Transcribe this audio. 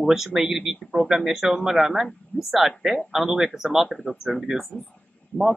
Ulaşımla ilgili bir iki problem yaşamama rağmen bir saatte Anadolu yakası Maltepe'de oturuyorum biliyorsunuz.